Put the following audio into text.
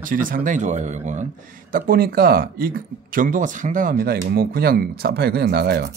질이 상당히 좋아요. 이건 딱 보니까 이 경도가 상당합니다. 이거 뭐 그냥 사파이어 그냥 나가요.